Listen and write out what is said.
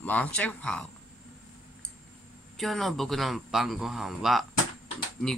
晚上好。今日の僕の晩ご飯は。